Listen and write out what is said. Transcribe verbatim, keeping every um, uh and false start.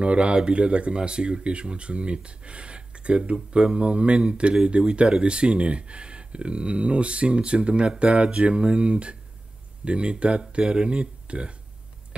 Onorabilă dacă mă asigur că ești mulțumit, că după momentele de uitare de sine nu simți în dumneata gemând demnitatea rănită.